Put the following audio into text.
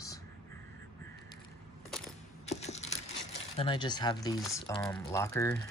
Then I just have these locker